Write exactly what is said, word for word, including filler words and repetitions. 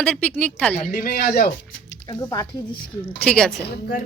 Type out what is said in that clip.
আমাদের পিকনিক থালি। ठंडी में ही आ जाओ। পাঠিয়ে দিস কিন্তু। ঠিক আছে।